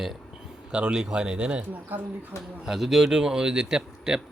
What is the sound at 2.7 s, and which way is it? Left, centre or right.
A man's voice, centre.